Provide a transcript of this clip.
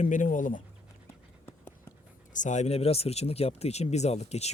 Benim oğluma. Sahibine biraz hırçınlık yaptığı için biz aldık geçiş.